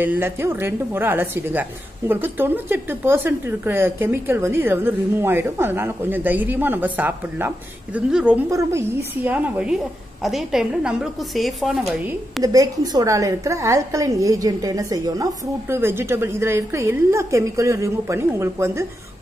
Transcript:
எல்லாத்தையும் ஒரு 2 முறை அலசிடுங்க. உங்களுக்கு 98% இருக்கிற கெமிக்கல் வந்து இதில் வந்து ரிமூவ் ஆகிடும். அதனால கொஞ்சம் தைரியமாக நம்ம சாப்பிடலாம். இது வந்து ரொம்ப ரொம்ப ஈஸியான வழி, அதே டைம்ல நம்மளுக்கும் சேஃபான வழி. இந்த பேக்கிங் சோடால இருக்கிற ஆல்கலைன் ஏஜென்ட் என்ன செய்யும்னா, ஃப்ரூட்டு, வெஜிடபிள் இதில் இருக்கிற எல்லா கெமிக்கலையும் ரிமூவ் பண்ணி உங்களுக்கு வந்து